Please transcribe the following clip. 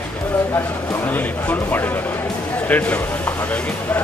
ಗಮನದಲ್ಲಿ ಇಟ್ಕೊಂಡು ಮಾಡಿದ್ದಾರೆ ಸ್ಟೇಟ್ ಲೆವೆಲ್. ಹಾಗಾಗಿ.